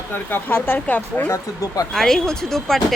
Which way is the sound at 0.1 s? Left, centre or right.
Left.